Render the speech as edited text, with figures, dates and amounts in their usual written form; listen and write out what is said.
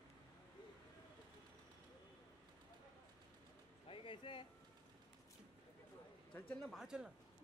भाई कैसे है? चल चल ना बाहर चलना।